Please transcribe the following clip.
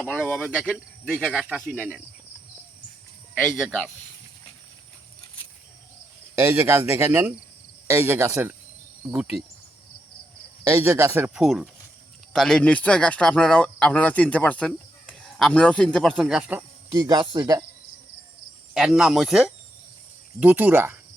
ভালোভাবে দেখেন, দেখে গাছটা চিনে নেন। এই যে গাছ, এই যে গাছ দেখে নেন, এই যে গাছের গুটি, এই যে গাছের ফুল, তাহলে নিশ্চয় গাছটা আপনারা চিনতে পারছেন। আপনারাও চিনতে পারছেন গাছটা কি গাছ এটা। এর নাম হচ্ছে দুতুরা।